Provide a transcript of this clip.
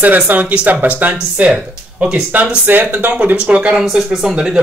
Essa reação aqui está bastante certa. Ok, estando certa, então podemos colocar a nossa expressão da lei da